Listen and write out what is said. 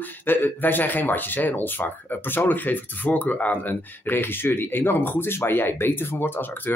Wij zijn geen watjes, hè, in ons vak. Persoonlijk geef ik de voorkeur aan een regisseur die enorm goed is, waar jij beter van wordt als acteur.